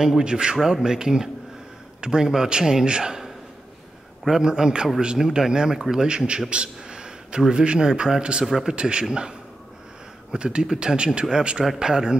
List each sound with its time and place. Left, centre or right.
0.2 s a man's voice: right
4.3 s a man's voice: centre
8.5 s a man's voice: centre
8.7 s speech: right
10.3 s a man's voice: right